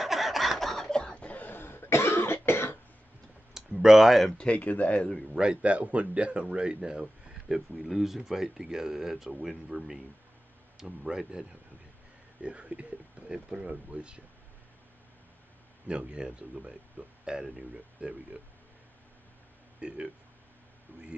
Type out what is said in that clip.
Bro, I am taking that. Let me write that one down right now. If we lose a fight together, that's a win for me. I'm writing that down. Okay. If we put it on voice chat. No, cancel. Go back. Go add a new note. There we go. If we